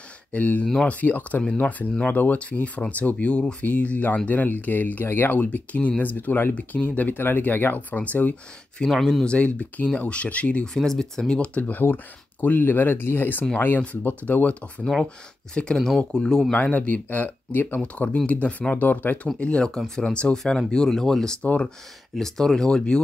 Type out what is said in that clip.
النوع فيه أكتر من نوع في النوع دوت، فيه فرنساوي pure، وفي اللي عندنا الجعجاع أو البكيني، الناس بتقول عليه البكيني، ده بيتقال عليه جعجاع أو فرنساوي. في نوع منه زي البكيني أو الشرشيري، وفي ناس بتسميه بط البحور. كل بلد ليها اسم معين في البط دوت أو في نوعه. الفكرة ان هو كلهم معانا بيبقى متقاربين جدا في نوع الدور بتاعتهم، الا لو كان فرنساوي فعلا pure اللي هو ال star اللي هو ال pure.